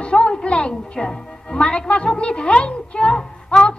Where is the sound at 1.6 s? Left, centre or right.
Left.